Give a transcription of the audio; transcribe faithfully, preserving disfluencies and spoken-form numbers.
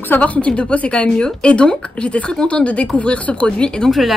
Savoir son type de peau, c'est quand même mieux. Et donc j'étais très contente de découvrir ce produit et donc je l'ai